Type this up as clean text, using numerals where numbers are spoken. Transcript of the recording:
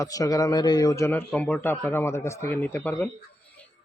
700 গ্রামের এই ওজনের কম্বলটা আপনারা আমাদের কাছ থেকে নিতে পারবেন।